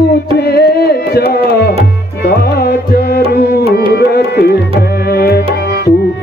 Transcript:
मुझे ज्यादा जरूरत है। तू।